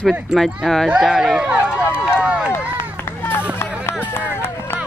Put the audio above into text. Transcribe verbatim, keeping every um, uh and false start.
With my uh, daddy.